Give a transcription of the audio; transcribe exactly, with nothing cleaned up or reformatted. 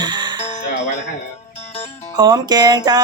เอาไว้แล้วให้ พร้อมแกงจ้า